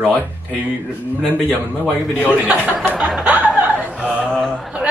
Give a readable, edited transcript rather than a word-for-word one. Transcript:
Rồi thì nên bây giờ mình mới quay cái video này nè. Thật ra.